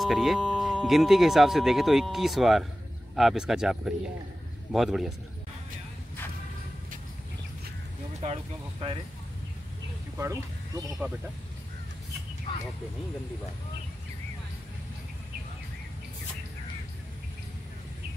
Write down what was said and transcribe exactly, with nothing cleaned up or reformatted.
करिए। गिनती के हिसाब से देखें तो इक्कीस बार आप इसका जाप करिए। बहुत बढ़िया सर। क्यों भी काड़ू क्यों भौंकता है रे? क्यों काड़ू क्यों भौंका बेटा? भौंके नहीं, गंदी बात।